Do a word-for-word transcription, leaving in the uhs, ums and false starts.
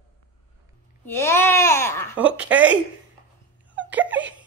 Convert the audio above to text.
Yeah. Okay. Okay.